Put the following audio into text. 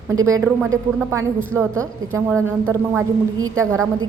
म्हणजे बेडरूममध्ये पूर्ण पाणी घुसलं होतं. त्याच्यामुळे नंतर मग माझी मुलगी त्या घरामध्ये.